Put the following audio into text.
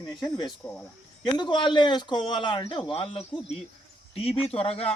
వేసుకోవాలా. ఎందుకు వాళ్ళే వేసుకోవాలా అంటే వాళ్ళకు టీబీ త్వరగా.